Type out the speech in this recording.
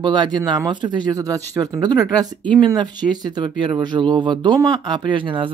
Была Динамовская в 1924 году, как раз именно в честь этого первого жилого дома, а прежнее название